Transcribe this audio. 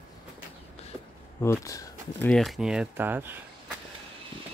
Вот верхний этаж.